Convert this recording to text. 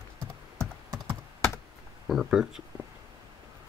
Winner picked.